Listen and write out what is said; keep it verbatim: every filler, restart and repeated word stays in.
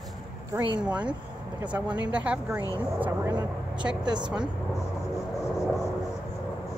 Green one, because I want him to have green. So we're gonna check this one.